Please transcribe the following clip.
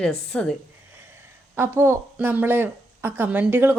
രസത്. അപ്പോൾ നമ്മൾ ആ കമൻറ്റുകൾ.